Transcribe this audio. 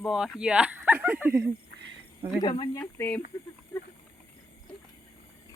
บ่เหยื่อ เหยื่อมันยังเต็ม